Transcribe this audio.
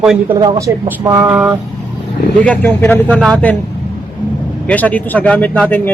Hindi talaga kasi mas mabigat yung pinalitan natin kaysa dito sa gamit natin ngayon.